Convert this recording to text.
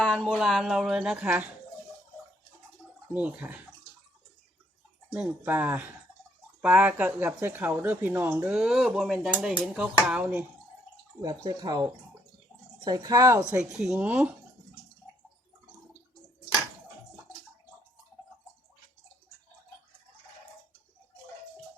ราณโบราณเราเลยนะคะ นี่ค่ะ นึ่งปลา ปลากระเอือบใส่เขาเด้อพี่น้องเด้อบ่แม่นจังได้เห็นขาวๆนี่ เอือบใส่เขา ใส่ข้าวใส่ขิง